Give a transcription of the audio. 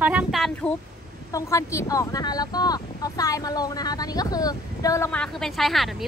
เขาทำการทุบตรงคอนกรีตออกนะคะ แล้วก็เอาทรายมาลงนะคะ ตอนนี้ก็คือเดินลงมาคือเป็นชายหาดแบบนี้